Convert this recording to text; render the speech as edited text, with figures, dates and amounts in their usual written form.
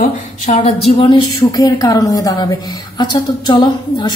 সারাটা জীবনের সুখের কারণ হয়ে দাঁড়াবে। আচ্ছা, তো চলো।